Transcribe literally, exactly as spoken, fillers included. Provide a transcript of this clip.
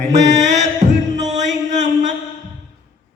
แม้พื้นน้อยงามนัก